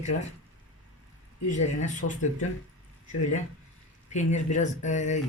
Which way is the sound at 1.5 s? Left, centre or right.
Centre.